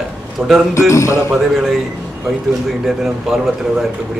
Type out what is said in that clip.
தொடர்ந்து பல பதவிகளை வகித்து வந்து இன்றைய தினம் பால்வளத் தலைவராக இருக்கக்கூடிய.